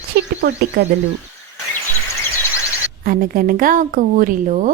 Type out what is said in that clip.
చిట్టి పొట్టి కథలు. అనగనగా ఒక ఊరిలో.